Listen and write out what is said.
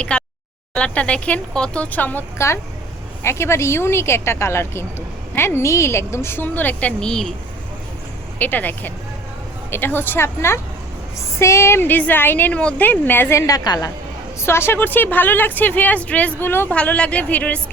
কালারটা দেখেন কত চমৎকার, একেবারে ইউনিক একটা কালার কিন্তু। হ্যাঁ, নীল, একদম সুন্দর একটা নীল। এটা দেখেন, এটা হচ্ছে আপনার সেম ডিজাইনের মধ্যে magenta colour. So আশা করছি ভালো লাগছে ভিউয়ার্স ড্রেসগুলো। ভালো লাগলে ভিডিওর।